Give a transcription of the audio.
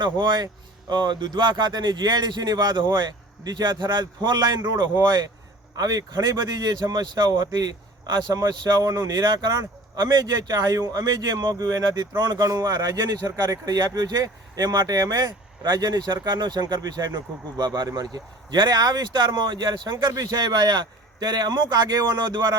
હોય, દુધવા ખાતેની જીઆઈડીસીની વાત હોય, ડીસા થરાદ 4 લાઇન રોડ હોય, આવી ઘણી બધી જે સમસ્યાઓ હતી, આ સમસ્યાઓનું નિરાકરણ અમે જે ચાહ્યું, અમે જે મોગ્યું એનાથી 3 ગણું આ રાજ્યની સરકારે કરી આપ્યું છે. એ માટે અમે રાજ્યની સરકારનો, શંકરભાઈ સાહેબનો ખૂબ ખૂબ આભાર માનીએ છીએ. જ્યારે આ વિસ્તારમાં જ્યારે શંકરભાઈ સાહેબ આવ્યા ત્યારે અમુક આગેવાનો દ્વારા.